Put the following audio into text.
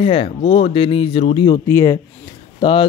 है वो देनी ज़रूरी होती है।